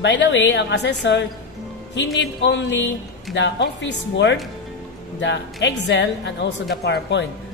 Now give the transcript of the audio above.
By the way, ang assessor, he need only the Office Word, the Excel, and also the PowerPoint.